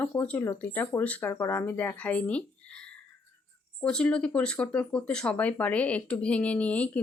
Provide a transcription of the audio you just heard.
কচুরলতিটা পরিষ্কার করা আমি দেখাইনি। কচুরলতি পরিষ্কার করতে সবাই পারে, একটু ভেঙে নিয়েই।